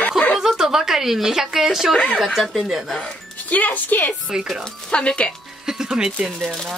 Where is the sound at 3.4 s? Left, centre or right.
Left.